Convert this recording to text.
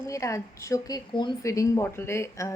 তুমি রাজ্যকে কোন ফিডিং বটলে